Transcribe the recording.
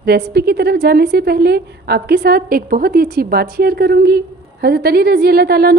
Recipe की तरफ जाने से पहले आपके साथ एक बहुत ही अच्छी बात शेयर करूंगी। हज़रत अली रज़ी अल्लाह ताला।